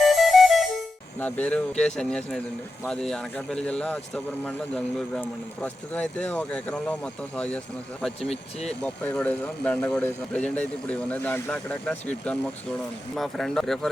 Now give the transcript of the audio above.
నా పేరు కె సన్యాసి నాయుడు అండి. మాది అనకాపల్లి జిల్లా అచ్యుతాపురం మండలం జంగలూరు గ్రామం అండి. ప్రస్తుతం అయితే ఒక ఎకరంలో మొత్తం సాగు చేస్తున్నాం సార్. పచ్చిమిర్చి, బొప్పాయి కూడా వేసాం, బెండ కూడా వేసాం. ప్రజెంట్ అయితే ఇప్పుడు ఇవి ఉన్నాయి. దాంట్లో అక్కడక్కడ స్వీట్ కార్న్ మొక్కలు కూడా ఉన్నాయి. మా ఫ్రెండ్ రిఫర్